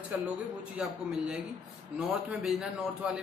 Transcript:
कर लोगे वो चीज़ आपको मिल जाएगी। नॉर्थ में भेजना है, नॉर्थ वाले।